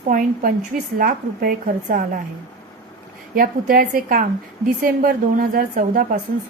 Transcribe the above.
.25 लाख रुपये खर्च आला आहे. या पुतळ्याचे काम डिसेंबर 2014 पासून.